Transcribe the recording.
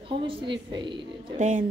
How much did you pay? 10.